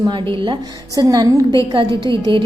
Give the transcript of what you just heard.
ಮಾಡಿಲ್ಲ. ಸೊ ನನಗೆ ಬೇಕಾದಿದ್ದು ಇದೇ.